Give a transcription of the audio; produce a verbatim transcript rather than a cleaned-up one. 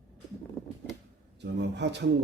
자, 아마 화 차는.